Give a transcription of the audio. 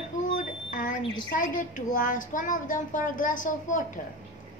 Neighborhood and decided to ask one of them for a glass of water.